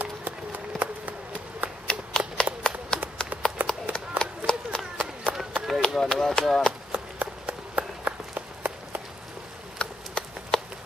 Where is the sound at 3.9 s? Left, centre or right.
Centre.